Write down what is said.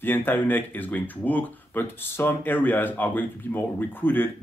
The entire neck is going to work, but some areas are going to be more recruited.